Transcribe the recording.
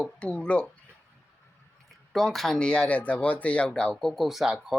ပူလို့ တွန်းခံနေရတဲ့သဘောသက်ရောက်တာကို ကုက္ကုစ္စခေါ်။